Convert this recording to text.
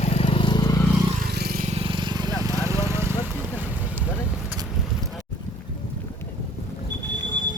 એટલે મારવામાં કરતી જ નથી. કરે.